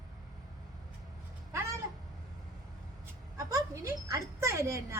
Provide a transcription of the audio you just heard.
കാണാലോ. അപ്പം ഇനി അടുത്ത ഇല എന്നാ?